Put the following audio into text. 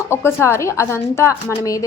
ఒకసారి అదంతా మనం ఏదైతే